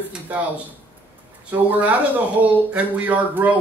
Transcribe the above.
50,000. So we're out of the hole and we are growing.